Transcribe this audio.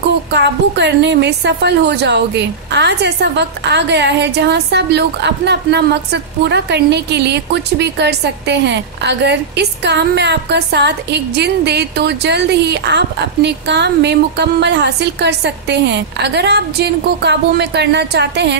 को काबू करने में सफल हो जाओगे। आज ऐसा वक्त आ गया है जहां सब लोग अपना अपना मकसद पूरा करने के लिए कुछ भी कर सकते हैं। अगर इस काम में आपका साथ एक जिन दे तो जल्द ही आप अपने काम में मुकम्मल हासिल कर सकते हैं। अगर आप जिन को काबू में करना चाहते हैं।